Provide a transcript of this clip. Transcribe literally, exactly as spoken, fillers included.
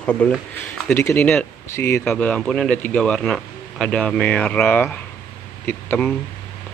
Kabelnya. Jadi kan ini si kabel lampu ini ada tiga warna, ada merah, hitam.